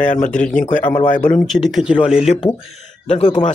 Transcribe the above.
Real Madrid ñi ngi koy amal, waaye bala ñu ci dikk ci loolee lépp dañ koy commencé.